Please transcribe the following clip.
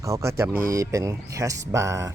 เขาก็จะมีเป็น cash bar.